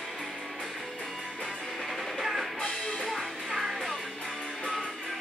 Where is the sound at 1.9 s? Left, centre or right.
Centre.